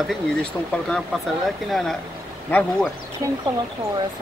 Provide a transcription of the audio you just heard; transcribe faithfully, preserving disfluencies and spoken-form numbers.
Avenida, eles estão colocando a passarela aqui na, na, na rua. Quem colocou essa?